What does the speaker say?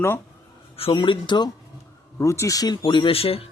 সমৃদ্ধ রুচিশীল পরিবেশে।